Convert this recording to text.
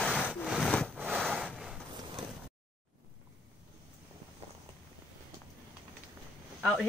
Out